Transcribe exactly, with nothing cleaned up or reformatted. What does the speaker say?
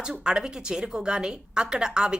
రాజు అడవికి చేరుకోగానే అక్కడ ఆ.